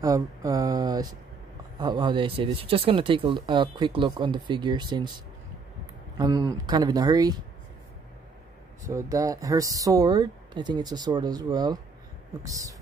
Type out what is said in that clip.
How do I say this? You're just gonna take a quick look on the figure since I'm kind of in a hurry. So that her sword, I think it's a sword as well, looks